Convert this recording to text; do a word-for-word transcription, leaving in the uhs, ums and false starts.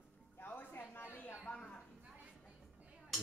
Ja oisin mä liian vanha.